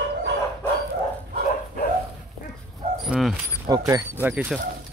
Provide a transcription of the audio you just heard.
Ừ, ok, ra kia chưa?